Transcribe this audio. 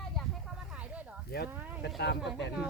อยากให้เขามาถ่ายด้วยเหรอ เดี๋ยวไปตามป้าแตนมา